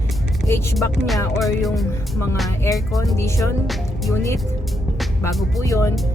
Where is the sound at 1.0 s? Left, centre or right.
Centre.